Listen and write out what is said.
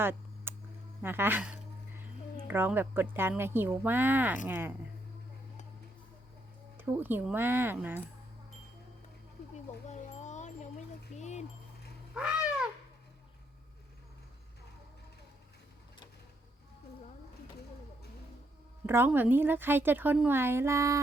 นะคะ ร้องแบบกดดันไงหิวมากอ่ะ ทุหิวมากนะ พี่ปีบอกว่าร้อนยังไม่จะกิน มันร้อนพี่ปีก็เลยบอกว่า ร้องแบบนี้แล้วใครจะทนไหวล่ะ